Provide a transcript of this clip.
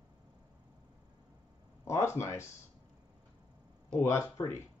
Oh, that's nice. Oh, that's pretty.